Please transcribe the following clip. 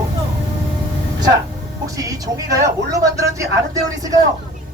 자, 혹시 이 종이가요, 뭘로 만들었는지 아는 대원 있을까요?